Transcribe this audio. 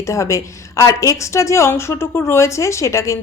হবে। আর এক্সট্রা যে অংশটুকু রয়েছে সেটা কিন্তু।